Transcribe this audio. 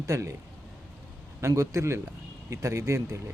ನಂಗೆ ಗೊತ್ತಿರಲಿಲ್ಲ ಈ ಥರ ಇದೆ ಅಂತೇಳಿ.